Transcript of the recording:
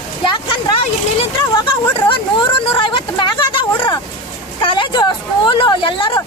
ಯಾಕಂದ್ರ ಇಲ್ಲಿಂದ ಹೋಗೋ ಹುಡ್ರು 100-150 ಮ್ಯಾಗ ಅದ ಹುಡ್ರು, ಕಾಲೇಜು ಸ್ಕೂಲು ಎಲ್ಲರೂ.